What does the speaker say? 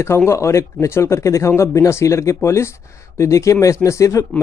दिखाऊंगा और एक नेचुरल करके दिखाऊंगा बिना सीलर के पॉलिश। तो देखिए मैं इसमें सिर्फ